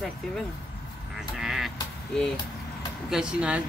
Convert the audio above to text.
Protective, you know. Yeah. Because she knows.